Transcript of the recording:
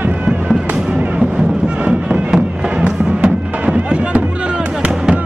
Başkanım buradan alacağız.